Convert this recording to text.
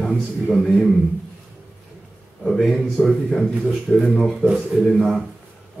Hans übernehmen. Erwähnen sollte ich an dieser Stelle noch, dass Elena